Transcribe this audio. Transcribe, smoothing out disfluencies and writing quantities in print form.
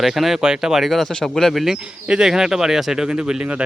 এখানে কয়েকটা বাড়িঘর আছে, সবগুলো বিল্ডিং। এই যে এখানে একটা বাড়ি আছে, এটাও কিন্তু বিল্ডিং।